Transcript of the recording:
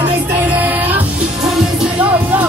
They stay there. Go, go.